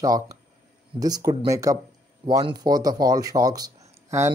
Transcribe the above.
Shock. This could make up 1/4 of all shocks and